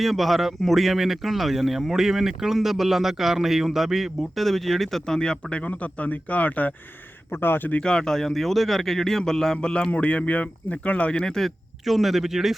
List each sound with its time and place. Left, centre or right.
0.0 s speech: centre; by 6.7 s left
7.3 s speech: left
7.8 s speech: centre
11.1 s speech: centre
11.9 s speech: centre